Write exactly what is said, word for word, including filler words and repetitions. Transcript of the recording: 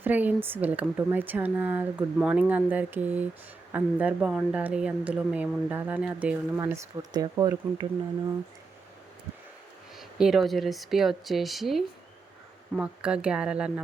Friends, welcome to my channel. Good morning అందరికీ. అందరు బాగుండాలి, అందులో మేము ఉండాలని ఆ దేవుని మనస్ఫూర్తిగా కోరుకుంటున్నాను. ఈరోజు రెసిపీ వచ్చేసి మక్క గారెలు.